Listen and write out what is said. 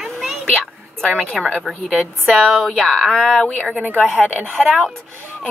But yeah, sorry my camera overheated. So yeah, we are gonna go ahead and head out and